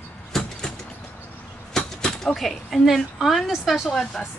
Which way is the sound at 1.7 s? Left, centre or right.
Centre.